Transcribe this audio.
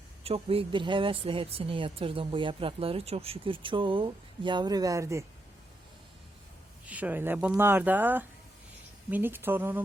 Çok büyük bir hevesle hepsini yatırdım bu yaprakları. Çok şükür çoğu yavru verdi. Şöyle bunlar da minik torunum.